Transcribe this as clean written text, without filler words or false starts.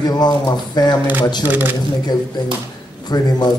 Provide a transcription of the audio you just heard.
Get along with my family, my children, just make everything pretty much.